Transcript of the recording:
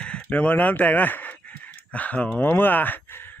เดี๋ยวมาน้ำแตกนะ อ๋อเมื่อ